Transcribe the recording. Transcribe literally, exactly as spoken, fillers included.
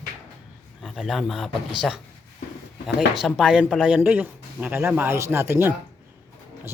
Ah, kailangan makapag-isa. Okay, sampayan pala yan doy. Oh. Mga kailangan maayos natin yan.